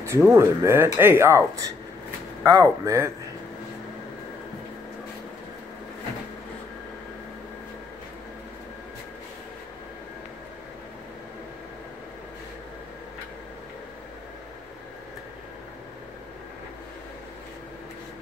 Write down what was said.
Doing, man? Hey, out. Out, man.